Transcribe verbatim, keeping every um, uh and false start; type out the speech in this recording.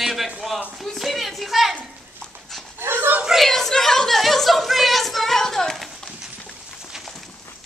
Avec moi. Vous suivez une sirène. Ils ont pris Esmeralda! Ils ont pris Esmeralda!